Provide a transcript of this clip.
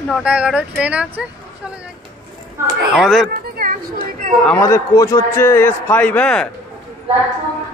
9:11 train আছে, চলো যাই। আমাদের কোচ হচ্ছে S5। হ্যাঁ।